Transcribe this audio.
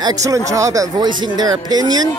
Excellent job at voicing their opinion.